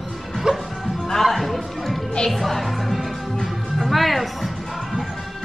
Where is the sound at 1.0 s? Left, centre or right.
Centre.